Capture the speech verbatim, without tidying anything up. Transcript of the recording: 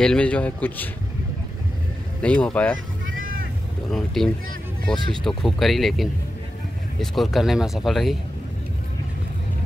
खेल में जो है कुछ नहीं हो पाया। दोनों टीम कोशिश तो खूब करी लेकिन स्कोर करने में असफल रही।